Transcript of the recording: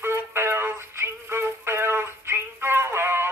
Bells, jingle bells, jingle all.